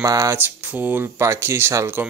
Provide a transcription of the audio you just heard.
মাছ, ফুল, পাখি, শালগম।